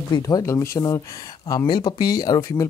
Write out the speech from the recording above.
Breed হয়। ডালমেচিয়ানৰ মেল পাপি আৰু ফিমেল।